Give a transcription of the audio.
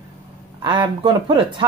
I'm going to put a